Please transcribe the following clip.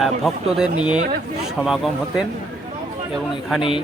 ভক্তদের নিয়ে সমাগম হতেন এবং এখানে।